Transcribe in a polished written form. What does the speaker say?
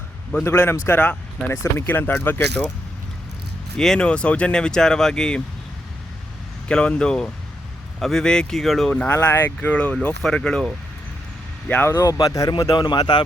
ಬಂಧುಗಳೇ ನಮಸ್ಕಾರ. ನನ್ನ ಹೆಸರು ನಿಖಿಲ್ ಅಂತ, ಅಡ್ವೊಕೇಟು. ಏನು ಸೌಜನ್ಯ ವಿಚಾರವಾಗಿ ಕೆಲವೊಂದು ಅವಿವೇಕಿಗಳು, ನಾಲಾಯಕಗಳು, ಲೋಫರ್ಗಳು ಯಾವುದೋ ಒಬ್ಬ ಧರ್ಮದವನು.